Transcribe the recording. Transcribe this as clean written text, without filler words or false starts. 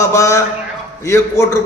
बाबा 1 कोटी.